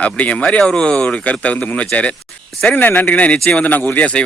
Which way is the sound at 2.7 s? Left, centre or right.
Left.